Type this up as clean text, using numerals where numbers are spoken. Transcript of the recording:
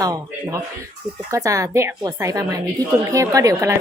ต่อเนาะพี่ปุ๊กก็จะเนี่ยตัวไซส์ประมาณนี้ที่กรุงเทพก็เดี๋ยวกำลัง